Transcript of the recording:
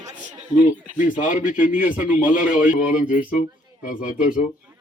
నువ్వు మీ సార్ మీకు ఎన్ని చేస్తావు, నువ్వు మళ్ళీ పోవడం చేస్తావు, నాకు సంతోషం.